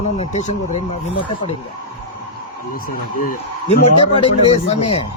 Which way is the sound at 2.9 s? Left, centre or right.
Left.